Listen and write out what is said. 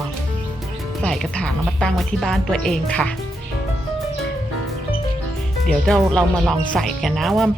ใส่กระถางแล้วมาตั้งไว้ที่บ้านตัวเองค่ะ เดี๋ยวเรามาลองใส่กันนะว่า